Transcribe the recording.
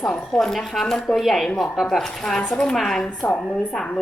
2 คนนะคะ มันตัวใหญ่เหมาะกับแบบทานสักประมาณ 2 มื้อ 3 มื้อ